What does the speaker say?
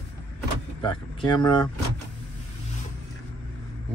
Backup camera.